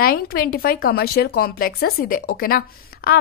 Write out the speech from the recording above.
925 commercial complexes ಇದೆ, ಓಕೆನಾ?